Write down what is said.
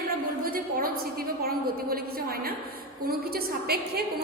আমরা বলবো যে পরম স্থিতি বা পরম গতি বলে কিছু হয় না, কোনো কিছু সাপেক্ষে কোনো।